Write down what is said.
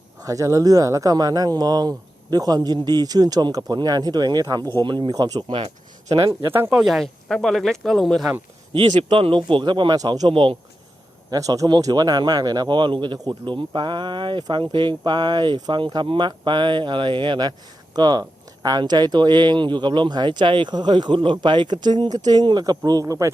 หายใจเรื่อยๆแล้วก็มานั่งมองด้วยความยินดีชื่นชมกับผลงานที่ตัวเองได้ทำโอ้โหมันมีความสุขมาก ฉะนั้นอย่าตั้งเป้าใหญ่ตั้งเป้าเล็กๆ แล้วลงมือทำ20 ต้นลุงปลูกสักประมาณ 2 ชั่วโมง นะ2 ชั่วโมงถือว่านานมากเลยนะ เพราะว่าลุงก็จะขุดหลุมไป ฟังเพลงไป ฟังธรรมะไปอะไรอย่างเงี้ยนะก็อ่านใจตัวเองอยู่กับลมหายใจค่อยๆขุดลงไปกระจึงกระจึงแล้วก็ปลูกลงไป